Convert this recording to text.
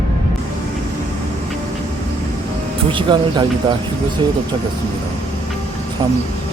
2시간을 달리다 휴게소에 도착했습니다. 참.